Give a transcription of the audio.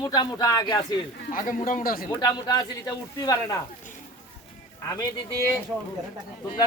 মোটা মোটা আগে আছিল, আগে মোটা মোটা ছিল। মোটা মোটা আছিল, এটা উঠতেই পারে না। আমি দিদি তোমরা।